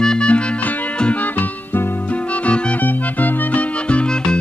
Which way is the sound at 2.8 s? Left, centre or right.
Left.